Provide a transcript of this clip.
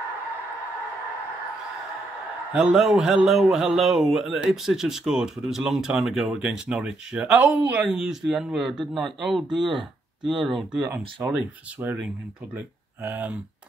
Hello, hello, hello. Ipswich have scored, but it was a long time ago against Norwich. Oh, I used the N-word, didn't I? Oh, dear, dear, oh, dear. I'm sorry for swearing in public.